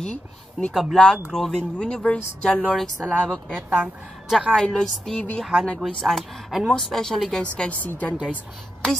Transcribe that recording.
Nika Vlog, Robin Universe, John Lorex Talabok, Etang, Tsaka Lois TV, Hannah Grace Ann, and most especially guys kay Sijan guys. Please.